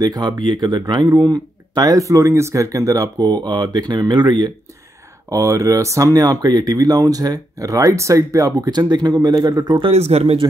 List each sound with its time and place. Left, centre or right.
0.0 s speech: right
5.3 s speech: right